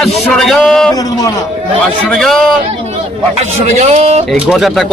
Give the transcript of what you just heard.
500 টাকা, 500 টাকা, 500 টাকা। এই গজাটা।